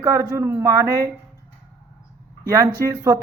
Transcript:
मल्लिकार्जुन माने यांची स्वतः.